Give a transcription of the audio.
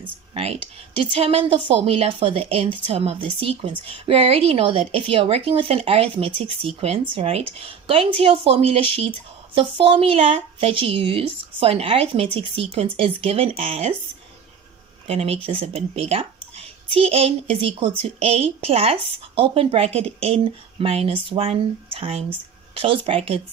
Right? Determine the formula for the nth term of the sequence. We already know that if you're working with an arithmetic sequence, right, going to your formula sheet, the formula that you use for an arithmetic sequence is given as, I'm going to make this a bit bigger, Tn is equal to A plus open bracket n minus 1 times close bracket.